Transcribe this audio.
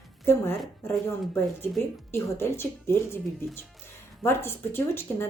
Кемер, район Бельдібі і готельчик Бельдібі Біч. Вартість путівочки на